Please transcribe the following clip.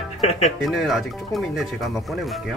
얘는 아직 조금인데 제가 한번 꺼내볼게요.